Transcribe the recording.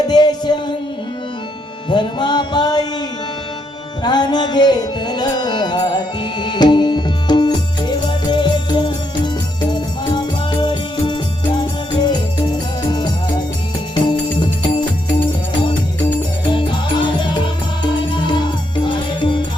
देश धर्मापायी प्राण घेतल हाती. देवदेश धर्मापायी प्राण घेतल हाती.